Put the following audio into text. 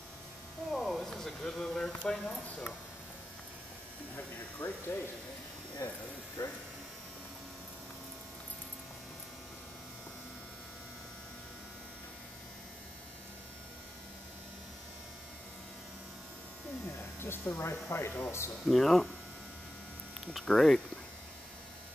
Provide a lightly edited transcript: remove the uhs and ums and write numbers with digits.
Oh, this is a good little airplane also. I'm having a great day today. Yeah, that is great. Yeah, just the right height also. Yeah, it's great.